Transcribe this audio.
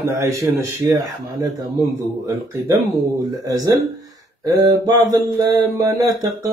عايشين الشياح معناتها منذ القدم والأزل. بعض المناطق.